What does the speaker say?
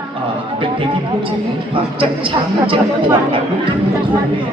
เป็นเพลงที่พูดถึงความเจ็บช้ำเจ็บปวดแบบลูกทุ่งลูกทุ่งเนี่ย